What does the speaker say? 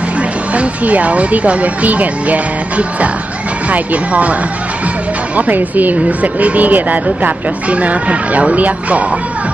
今次有呢個嘅 vegan 嘅 pizza，太健康啦！我平時唔食呢啲嘅，但係都夾咗先啦，同埋有呢一個。